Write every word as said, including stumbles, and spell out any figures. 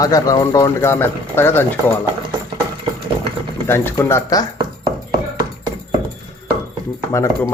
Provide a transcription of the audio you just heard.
బాగా రౌండ్ రౌండ్గా మెత్తగా దంచుకోవాలి. దంచుకున్నాక మనకు.